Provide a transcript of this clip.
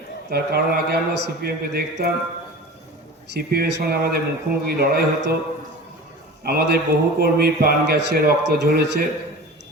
তার কারণ আগে আমরা সিপিএমকে দেখতাম, সিপিএমের সঙ্গে আমাদের মুখোমুখি লড়াই হতো, আমাদের বহু কর্মীর প্রাণ গেছে, রক্ত ঝরেছে।